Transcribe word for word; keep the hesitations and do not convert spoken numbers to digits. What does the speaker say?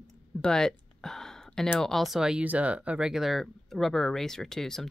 But I know also I use a, a regular rubber eraser too sometimes.